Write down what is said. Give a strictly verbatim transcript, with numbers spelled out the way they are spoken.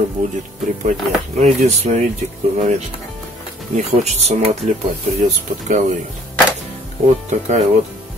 Будет приподнять. Но единственное, видите, какой момент, не хочет само отлипать, придется подковыривать. Вот такая вот.